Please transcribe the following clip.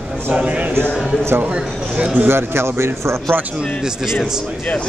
So we've got it calibrated for approximately this distance.